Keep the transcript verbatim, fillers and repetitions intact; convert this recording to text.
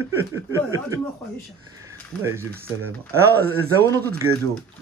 والله العظيم أخويا هشام. الله يجيب السلامة. آه زاونوا تقعدوا.